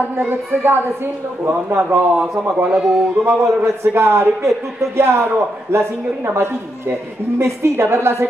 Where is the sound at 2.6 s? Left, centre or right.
Centre.